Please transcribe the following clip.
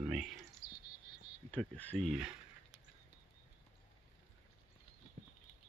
Me. He took a seed.